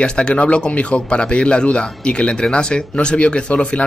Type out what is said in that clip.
Y hasta que no habló con Mihawk para pedirle ayuda y que le entrenase, no se vio que Zoro finalmente